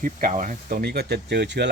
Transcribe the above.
คลิปเก่านะตรงนี้ก็จะเจอเชื้อ